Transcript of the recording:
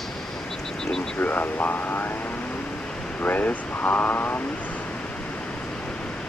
Into a line, raise palms.